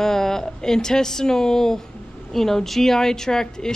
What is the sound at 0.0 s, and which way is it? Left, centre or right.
Speech, centre.